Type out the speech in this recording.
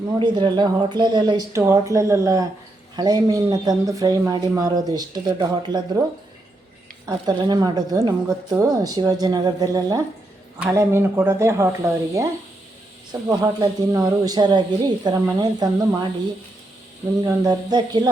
ನೋಡಿದ್ರಲ್ಲ, ಹೋಟ್ಲಲ್ಲೆಲ್ಲ ಇಷ್ಟು ಹೋಟ್ಲಲ್ಲೆಲ್ಲ ಹಳೆ ಮೀನನ್ನ ತಂದು ಫ್ರೈ ಮಾಡಿ ಮಾರೋದು. ಎಷ್ಟು ದೊಡ್ಡ ಹೋಟ್ಲಾದರೂ ಆ ಥರನೇ ಮಾಡೋದು ನಮ್ಗೆ ಗೊತ್ತು. ಶಿವಾಜಿನಗರದಲ್ಲೆಲ್ಲ ಹಳೆ ಮೀನು ಕೊಡೋದೇ ಹೋಟ್ಲವರಿಗೆ. ಸ್ವಲ್ಪ ಹೋಟ್ಲಲ್ಲಿ ತಿನ್ನೋರು ಹುಷಾರಾಗಿರಿ, ಈ ಥರ ಮನೇಲಿ ತಂದು ಮಾಡಿ. ನಿಮಗೆ ಒಂದು ಅರ್ಧ ಕಿಲೋ.